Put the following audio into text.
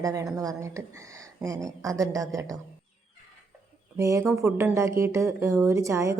വേണമെന്ന് പറഞ്ഞിട്ട് ഞാൻ അതുണ്ടാക്കുക കേട്ടോ. വേഗം ഫുഡ് ഉണ്ടാക്കിയിട്ട് ഒരു ചായ.